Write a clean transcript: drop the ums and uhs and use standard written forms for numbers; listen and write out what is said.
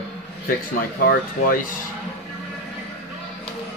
Fixed my car twice.